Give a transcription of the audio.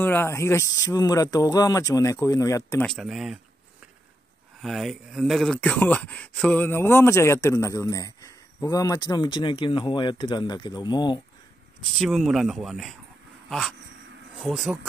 東秩父村と小川町もね、こういうのをやってましたね。はい。だけど今日は、そう、小川町はやってるんだけどね、小川町の道の駅の方はやってたんだけども、秩父村の方はね、あ、細